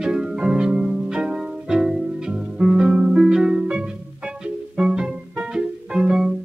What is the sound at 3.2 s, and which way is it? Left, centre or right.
Harp, centre.